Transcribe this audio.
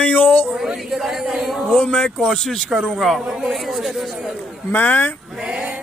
नहीं हो वो मैं कोशिश करूंगा। मैं।